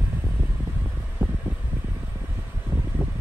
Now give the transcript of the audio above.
(no speech)